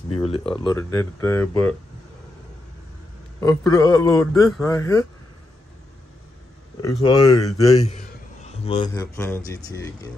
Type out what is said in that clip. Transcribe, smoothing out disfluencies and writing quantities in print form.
Be really uploading anything, but I'm gonna upload this right here. It's already day. I'm out here playing GTA again.